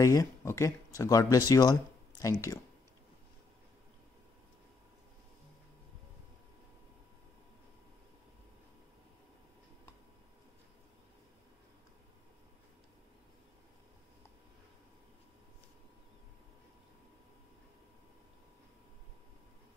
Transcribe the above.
रहिए। Okay, so God bless you all, thank you.